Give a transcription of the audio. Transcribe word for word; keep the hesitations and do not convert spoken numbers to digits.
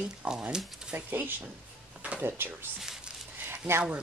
On vacation pictures. Now we're